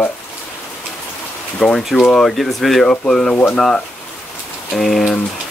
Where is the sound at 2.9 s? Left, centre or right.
Centre.